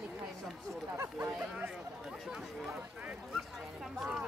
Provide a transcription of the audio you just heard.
Some sort of.